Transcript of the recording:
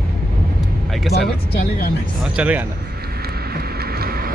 Hay que hacerlo. Vamos a echarle ganas. Vamos a echarle ganas.